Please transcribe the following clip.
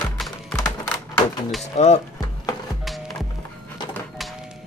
Open this up.